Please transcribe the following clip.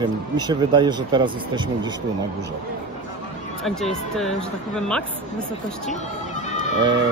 Wiem, mi się wydaje, że teraz jesteśmy gdzieś tu na górze. A gdzie jest, że tak powiem, maks wysokości?